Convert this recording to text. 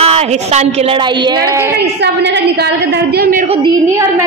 हिस्सा की लड़ाई है। लड़के का हिस्सा अपने का निकाल के धर दिया, मेरे को दी नहीं और मैं।